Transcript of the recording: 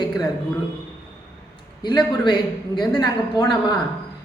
கேட்குறார் குரு. இல்லை குருவே, இங்கேருந்து நாங்கள் போனோமா,